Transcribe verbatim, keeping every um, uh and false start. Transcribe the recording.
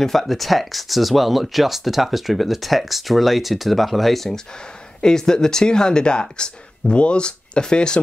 In fact, the texts as well, not just the tapestry, but the text related to the Battle of Hastings, is that the two-handed axe was a fearsome